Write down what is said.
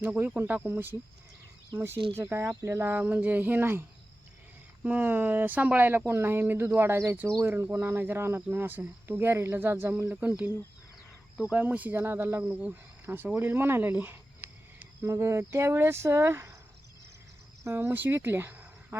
नको विकून टाकू म्हशी. म्हशींचं काय आपल्याला म्हणजे हे नाही, मग सांभाळायला कोण नाही. मी दूध वाढायला जायचो, वैरण कोण आणायचं रानात असं. तू गॅरेजला जात जा म्हणलं कंटिन्यू, तू काय म्हशीच्या नादाला लागू नको, असं वडील म्हणायला लागले. मग त्यावेळेस म्हशी विकल्या.